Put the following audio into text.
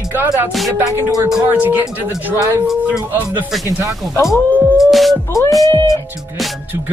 Got out to get back into her car to get into the drive-through of the freaking Taco Bell. Oh boy. I'm too good. I'm too good.